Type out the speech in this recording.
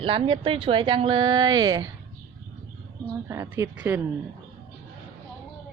ร้านเย็บตุ้ยสวยจังเลย พระอาทิตย์ขึ้น